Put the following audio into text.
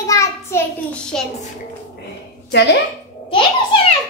आज से ट्यूशन। चले? ट्यूशन।